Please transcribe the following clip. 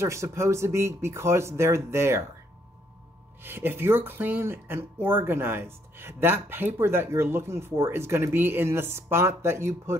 are supposed to be because they're there. If you're clean and organized, that paper that you're looking for is going to be in the spot that you put.